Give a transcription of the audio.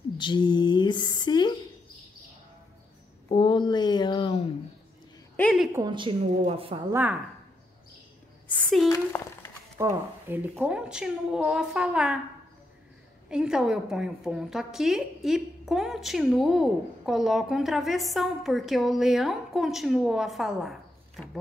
Disse o leão. Ele continuou a falar? Sim. Ó, ele continuou a falar. Então, eu ponho um ponto aqui e continuo, coloco um travessão, porque o leão continuou a falar, tá bom?